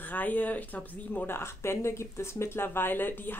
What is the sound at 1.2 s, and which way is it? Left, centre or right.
A woman's voice, left.